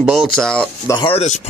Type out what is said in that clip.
Bolts out. The hardest